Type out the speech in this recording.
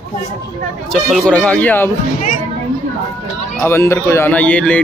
चप्पल को रखा गया, अब अंदर को जाना। ये।